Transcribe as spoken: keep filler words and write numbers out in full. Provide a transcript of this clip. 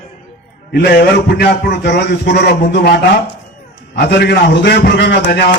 ఇలా ఎవరు పుణ్యాత్ముడు చొరవ తీసుకున్నారో ముందు మాట అతనికి నా హృదయపూర్వకంగా ధన్యవాదాలు.